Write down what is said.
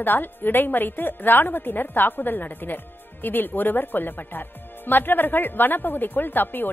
இடைமறித்து ராணுவத்தினர் தாக்குதல் நடத்தினர். இதில் ஒருவர் கொல்லப்பட்டார். மற்றவர்கள் வனப்பகுதிக்குள் தப்பியோடினர்.